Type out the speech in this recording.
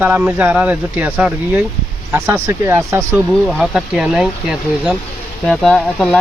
তারা আমি যে আঁরার এজো টিয়া শর্ট গিয়ে, আস্তে আস্তে আস্তে আস্তে অইবো, হঠাৎ টিয়া নাই, টিয়ার প্রয়োজন। তো এতল্লাই।